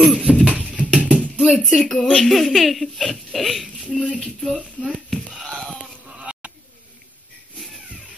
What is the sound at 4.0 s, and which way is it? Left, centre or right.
Speech, left.